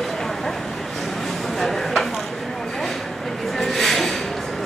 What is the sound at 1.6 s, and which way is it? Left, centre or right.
Chopping, centre.